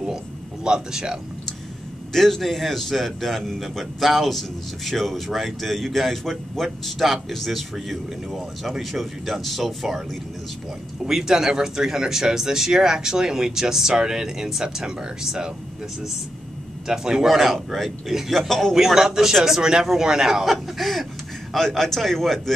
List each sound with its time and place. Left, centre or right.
0.7 s speech: centre
2.1 s a man's voice: centre
11.1 s speech: centre
16.8 s a man's voice: centre
18.8 s speech: centre
20.6 s a man's voice: centre